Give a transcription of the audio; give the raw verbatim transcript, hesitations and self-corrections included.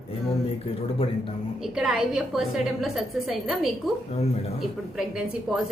ఏమో మీకు రుణపడి ఉంటాము. ఇక్కడ IVF first attempt లో సక్సెస్ అయిందా మీకు? అవును మేడం. ఇప్పుడు ప్రెగ్నెన్సీ పాజిటివ్.